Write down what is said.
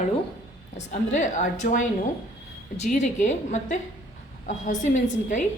ಅಂದರೆ ಅಜ್ವಾಯಿನು, ಜೀರಿಗೆ ಮತ್ತು ಹಸಿಮೆಣಸಿನ್ಕಾಯಿ.